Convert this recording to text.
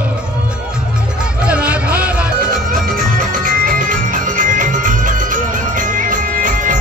Radha.